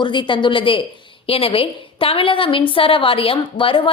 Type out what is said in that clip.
உறுதி தந்துள்ளது. எனவே தமிழக மின்சார வாரியம் வருவாய்.